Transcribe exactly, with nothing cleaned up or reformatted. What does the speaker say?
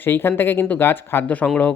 সেইখান থেকে কিন্তু গাছ খাদ্য সংগ্রহ।